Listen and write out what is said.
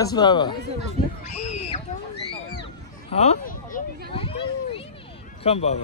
Yes, Baba. Huh? Come, Baba.